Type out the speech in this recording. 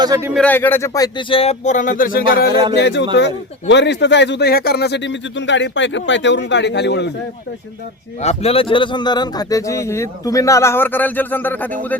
त्यासाठी मी रायगडाच्या पायथ्याशी या पोरांना दर्शन करायला न्यायचं होतं, वर नुसतं जायचं होतं. ह्या कारणासाठी मी तिथून गाडी पायथ्यावरून गाडी खाली वळवली. आपल्याला जलसंधारण खात्याची ही तुम्ही नाला हवार करायला जलसंधारण खाते उद्या.